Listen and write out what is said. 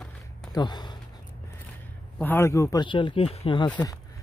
तो पहाड़ के ऊपर चल के यहाँ से।